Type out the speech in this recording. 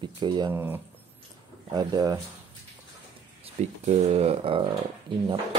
Speaker yang ada speaker inap.